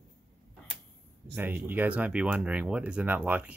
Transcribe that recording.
Now, you guys might be wondering, what is in that locked